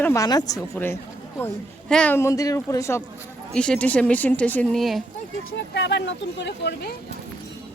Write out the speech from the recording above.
বানাচ্ছে উপরে। কই? হ্যাঁ, ওই মন্দিরের উপরে সব ইসে টিসে মেশিন টেশিন নিয়ে। কিছু একটা আবার নতুন করে করবে।